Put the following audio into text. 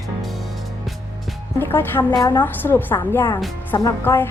ที่ก้อยทำแล้วเนาะสรุป 3 อย่างสำหรับก้อย